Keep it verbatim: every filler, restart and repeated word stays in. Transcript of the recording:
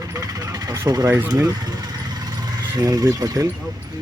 Ashok rice mill, Snehalbhai Patel.